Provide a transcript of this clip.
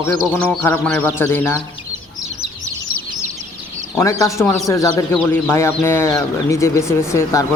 কাউকে কখনো খারাপ মানের বাচ্চা দিই না। অনেক কাস্টমার আছে যাদেরকে বলি, ভাই আপনি নিজে বেছে বেছে তারপর।